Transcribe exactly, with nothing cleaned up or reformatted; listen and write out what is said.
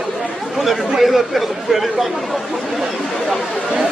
On n'avait plus rien à perdre, on pouvait aller partout.